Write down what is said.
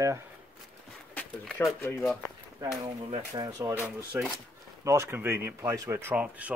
There's a choke lever down on the left hand side under the seat. Nice convenient place where Triumph decided.